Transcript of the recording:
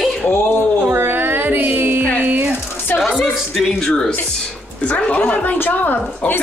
Oh. Ready. Okay. So that looks dangerous. Is it hot? I'm good at my job. Okay.